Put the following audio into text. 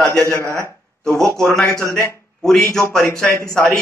दिया गया है। तो वो कोरोना के चलते पूरी जो परीक्षाएं थी सारी।